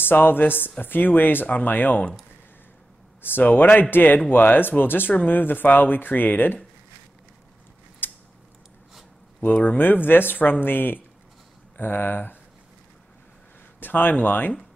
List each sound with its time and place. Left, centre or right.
0.0 s speech: left
3.2 s speech: left
8.0 s a sound: left
9.4 s speech: left
13.7 s speech: left